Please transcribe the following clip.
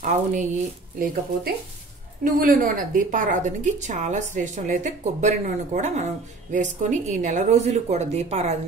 ఆవు నెయ్యి లేకపోతే నువ్వుల నూనె దీపారాధనకి చాలా శ్రేష్టం. లేకపోతే కొబ్బరి నూనె కూడా మనం వేసుకొని ఈ నెల రోజులు కూడా దీపారాధన.